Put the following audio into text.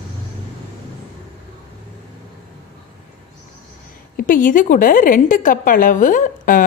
இப்போ இது கூட 2 கப் அளவு